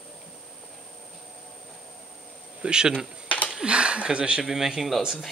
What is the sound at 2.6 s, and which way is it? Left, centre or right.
Speech, right.